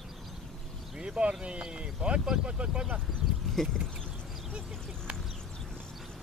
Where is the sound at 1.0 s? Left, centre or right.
Right.